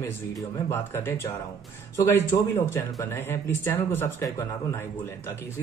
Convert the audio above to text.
इस वीडियो में बात करने जा रहा हूं। सो गाइस, जो भी लोग चैनल पर नए हैं प्लीज चैनल को सब्सक्राइब करना तो नहीं भूलें, ताकि इसी